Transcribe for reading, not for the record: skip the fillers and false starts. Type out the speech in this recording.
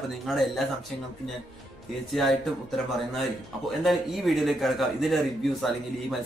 അപ്പൊ നിങ്ങളുടെ എല്ലാ സംശയങ്ങൾക്കും ഞാൻ തീർച്ചയായിട്ടും ഉത്തരം പറയുന്നതായിരിക്കും. അപ്പോൾ എന്തായാലും ഈ വീഡിയോയിലേക്ക് കടക്കാം. ഇതിലെ റിവ്യൂസ് അല്ലെങ്കിൽ ഈ